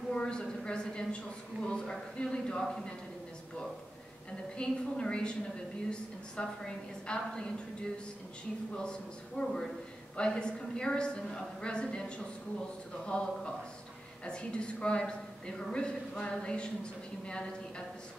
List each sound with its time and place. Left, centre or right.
0.1 s a woman's voice: centre
4.6 s a woman's voice: centre
8.7 s a woman's voice: centre